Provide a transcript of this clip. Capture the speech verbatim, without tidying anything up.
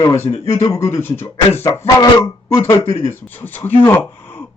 하시는 유튜브 구독, 신청, 인스타 팔로우 부탁드리겠습니다. 서, 석유야.